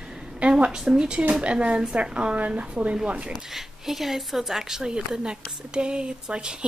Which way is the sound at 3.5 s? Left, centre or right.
Centre.